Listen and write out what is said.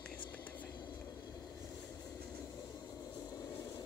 Geh's bitte weg.